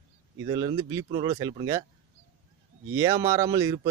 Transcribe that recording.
இதிலிருந்து விழிப்புணர்வோடு செயல்படுங்க. ஏமாறாமல் இருப்பது.